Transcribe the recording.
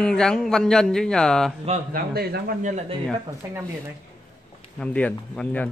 Dáng văn nhân chứ nhờ. Vâng, dáng đây dáng văn nhân lại đây là tác phẩm xanh Nam Điền này. Nam Điền văn nhân.